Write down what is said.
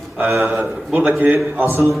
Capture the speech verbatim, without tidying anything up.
Ee, buradaki asıl